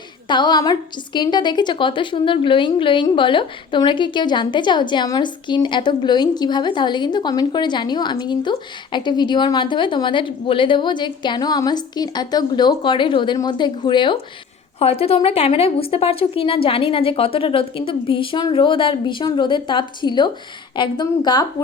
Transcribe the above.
তাও আমার স্কিনটা দেখেছো কত সুন্দর গ্লোয়িং গ্লোয়িং, বলো? তোমরা কি কেউ জানতে চাও যে আমার স্কিন এত গ্লোয়িং কীভাবে? তাহলে কিন্তু কমেন্ট করে জানিও, আমি কিন্তু একটা ভিডিওর মাধ্যমে তোমাদের বলে দেবো যে কেন আমার স্কিন এত গ্লো করে রোদের মধ্যে ঘুরেও। হয়তো তোমরা ক্যামেরায় বুঝতে পারছো কি না জানি না যে কতটা রোদ, কিন্তু ভীষণ রোদ আর ভীষণ রোদের তাপ ছিল, একদম গা।